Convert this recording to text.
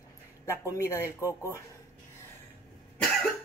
La comida del coco.